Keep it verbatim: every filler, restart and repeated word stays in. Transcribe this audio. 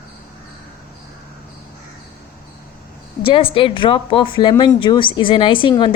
Just a drop of lemon juice is an icing on the.